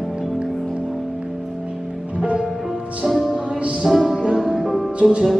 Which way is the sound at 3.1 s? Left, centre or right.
Centre.